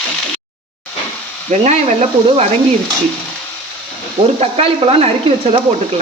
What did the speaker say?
வெங்காயம் வெள்ளைப்பூடு வதங்கிருச்சு. ஒரு தக்காளி பழம் நறுக்கி வச்சதை போட்டுக்கலாம்.